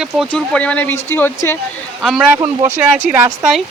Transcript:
প্রচুর পরিমাণে বৃষ্টি হচ্ছে, আমরা এখন বসে আছি রাস্তায়।